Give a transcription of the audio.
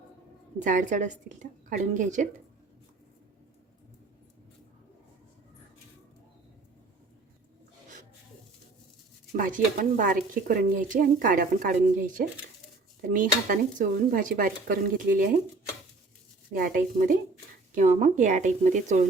जाड जाड असतील तर काढून घ्यायचेत. भाजी आपण बारीक करून घ्यायची आणि काड्या पण काढून घ्यायचे. तर मी हाताने चोळून भाजी बारीक करून घेतलेली आहे या टाईपमध्ये, किंवा मग या टाईपमध्ये चोळून.